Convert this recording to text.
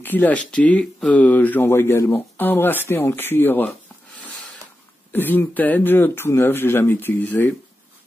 Qu'il a acheté. Je lui envoie également un bracelet en cuir vintage, tout neuf, je l'ai jamais utilisé.